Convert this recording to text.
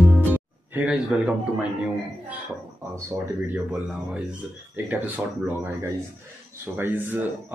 Hey guys, welcome to my new short video बोलना हूँ guys, एक टाइप से शॉर्ट ब्लॉग है guys. So guys,